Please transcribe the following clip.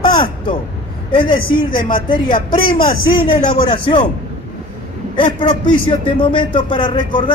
Pasto, es decir, de materia prima sin elaboración. Es propicio este momento para recordar.